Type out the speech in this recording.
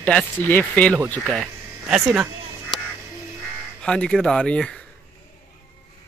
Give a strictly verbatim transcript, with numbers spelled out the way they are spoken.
Test ये fail हो चुका है, ऐसे ना? हाँ जी, किधर आ रही हैं?